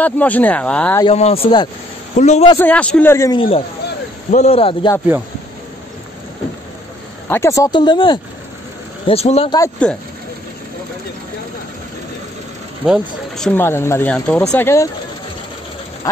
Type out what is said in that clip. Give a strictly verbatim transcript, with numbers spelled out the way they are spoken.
Mashina ham. Ha, yomonsizlar. Qulluq bo'lsin, yaxshi kunlarga mininglar. Bo'laveradi, gap yo'q. Aka, sotildimi? Nech puldan qaytdi? Bo'ldi, tushunmadim nima degani to'g'risi aka.